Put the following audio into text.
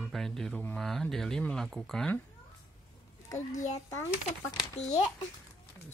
Sampai di rumah, Deli melakukan kegiatan seperti.